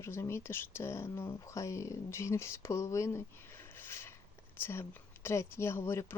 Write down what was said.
Розумієте, що це, ну, хай 2-2,5. Це третє, я говорю про.